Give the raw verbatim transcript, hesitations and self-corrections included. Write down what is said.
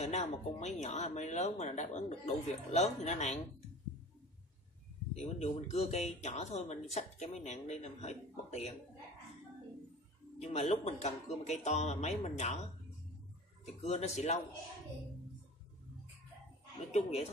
Nào mà con máy nhỏ hay máy lớn mà đáp ứng được đủ việc lớn thì nó nặng. Thì ví dụ mình cưa cây nhỏ thôi, mình xách cái máy nặng đi làm hơi bất tiện. Nhưng mà lúc mình cần cưa một cây to mà máy mình nhỏ thì cưa nó sẽ lâu. Nói chung vậy thôi.